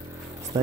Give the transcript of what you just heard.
Está.